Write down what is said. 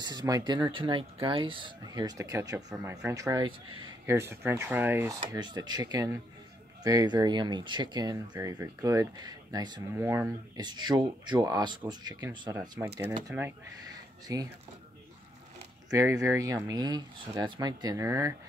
This is my dinner tonight, guys. Here's the ketchup for my french fries. Here's the french fries. Here's the chicken. Very, very yummy chicken. Very, very good. Nice and warm. It's Jewel-Osco's chicken, so that's my dinner tonight. See? Very, very yummy. So that's my dinner.